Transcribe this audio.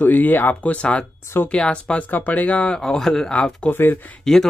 तो ये आपको 700 के आसपास का पड़ेगा। और आपको फिर ये।